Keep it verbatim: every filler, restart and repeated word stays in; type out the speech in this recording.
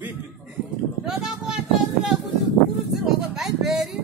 Bible. Ndoda kuvataurira kuti kukurudzirwa kwebhaibheri.